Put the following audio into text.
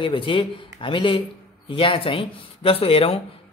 हामीले यहाँ चाहिँ जस्तो हेरौँ।